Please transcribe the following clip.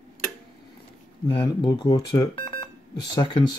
And then we'll go to the second